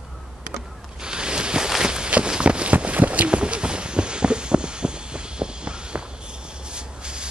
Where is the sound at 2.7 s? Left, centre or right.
Right.